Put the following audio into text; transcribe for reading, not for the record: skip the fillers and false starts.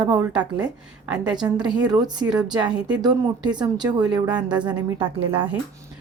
Bowl टाकले आणि त्याच्यानंतर हे रोज सिरप जे आहे ते 2 मोठे चमचे होईल एवढा अंदाजाने मी टाकलेला आहे.